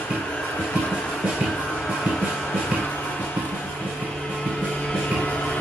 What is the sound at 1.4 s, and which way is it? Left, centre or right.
Music, centre.